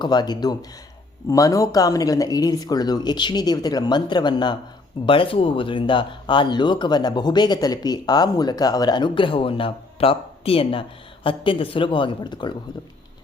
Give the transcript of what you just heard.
ಲೋಕವಾಗಿದ್ದು, ಮನೋಕಾಮನೆಗಳನ್ನು ಈಡೇರಿಸಿಕೊಳ್ಳಲು ಯಕ್ಷಿಣಿ ದೇವತೆಗಳ ಮಂತ್ರವನ್ನು ಬಳಸುವುದರಿಂದ ಆ ಲೋಕವನ್ನು ಬಹುಬೇಗ ತಲುಪಿ ಆ ಮೂಲಕ ಅವರ ಅನುಗ್ರಹವನ್ನು, ಪ್ರಾಪ್ತಿಯನ್ನು ಅತ್ಯಂತ ಸುಲಭವಾಗಿ ಪಡೆದುಕೊಳ್ಳಬಹುದು.